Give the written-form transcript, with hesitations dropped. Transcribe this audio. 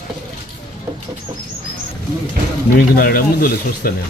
నువ్వు ఇంక 4 అమ్ముదులే చూస్తాను నేను.